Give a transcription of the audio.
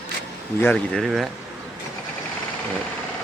Bu yer gideri ve